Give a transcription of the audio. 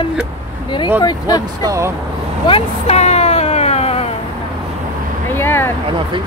Di-record. One star. One star. Ayan. And I think